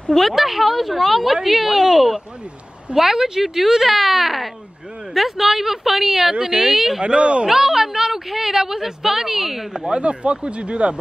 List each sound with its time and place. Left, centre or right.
0.3 s a woman's voice: centre
7.0 s speech: right
7.4 s a woman's voice: centre
9.9 s speech: right